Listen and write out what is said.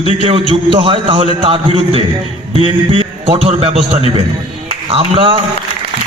যদি কেউ যুক্ত হয় তাহলে তার বিরুদ্ধে বিএনপি কঠোর ব্যবস্থা নেবেন। আমরা।